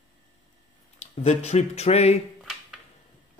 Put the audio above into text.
The trip tray.